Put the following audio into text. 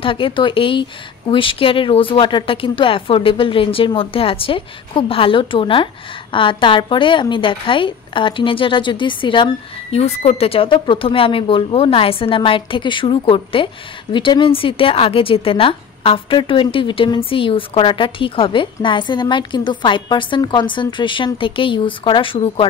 থাকে। তো এই উইশ কেয়ারের রোজ ওয়াটারটা কিন্তু অ্যাফোর্ডেবল রেঞ্জের মধ্যে আছে, খুব ভালো টোনার। তারপরে আমি দেখাই, টিনেজাররা যদি সিরাম ইউজ করতে চাও তো প্রথমে আমি বলবো নায়াসিনামাইড থেকে শুরু করতে। ভিটামিন সিতে আগে যেতে না, after 20 vitamin C use করাটা ঠিক হবে। নায়াসিনামাইড কিন্তু 5% কনসেন্ট্রেশন থেকে ইউজ করা শুরু করা।